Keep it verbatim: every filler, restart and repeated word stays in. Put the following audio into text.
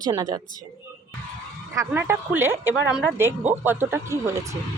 চেনা যাচ্ছে। ঢাকনাটা খুলে এবার আমরা দেখব কতটা কি হয়েছে।